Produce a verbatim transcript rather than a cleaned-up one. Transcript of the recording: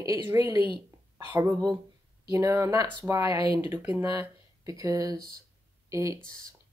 It's really horrible, you know, and that's why I ended up in there, because it's